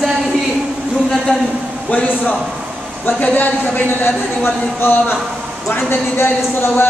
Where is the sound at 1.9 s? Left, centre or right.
Left.